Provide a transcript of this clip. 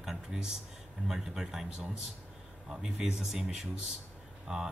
Countries and multiple time zones. We face the same issues.